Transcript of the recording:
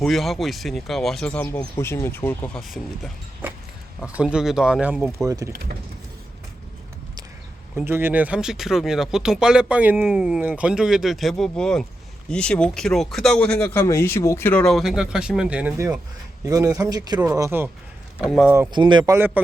보유하고 있으니까 와셔서 한번 보시면 좋을 것 같습니다. 건조기도 안에 한번 보여드릴게요. 건조기는 30kg입니다. 보통 빨래방에 있는 건조기들 대부분 25kg, 크다고 생각하면 25kg라고 생각하시면 되는데요. 이거는 30kg라서 아마 국내 빨래방